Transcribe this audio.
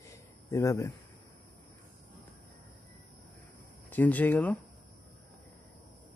এভাবে চেঞ্জ হয়ে গেল।